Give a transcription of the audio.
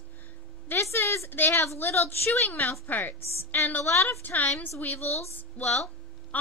They have little chewing mouth parts, and a lot of times weevils, well,